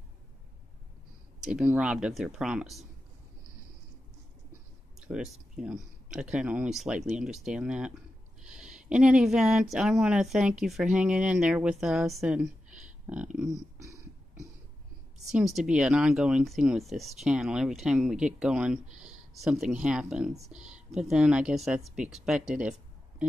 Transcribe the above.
They've been robbed of their promise. Of course, you know, I kind of only slightly understand that. In any event, I want to thank you for hanging in there with us, and seems to be an ongoing thing with this channel. Every time we get going, something happens. But then I guess that's to be expected if